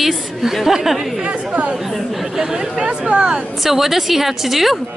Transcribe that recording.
So what does he have to do?